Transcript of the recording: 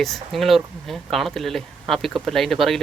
നിങ്ങളവർക്കും കാണത്തില്ലല്ലേ ആ പിക്കപ്പ് അല്ല, അതിന്റെ പിറകിൽ.